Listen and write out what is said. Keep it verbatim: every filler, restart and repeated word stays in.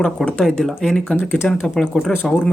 ಕೂಡ ಕೊಡ್ತಾ ಇದ್ದಿಲ್ಲ. ಏನಕ್ಕಂದ್ರೆ ಕಿಚ್ಚನ ಚಪ್ಪಾಳೆ ಕೊಟ್ಟರೆ ಸೊ ಅವ್ರ.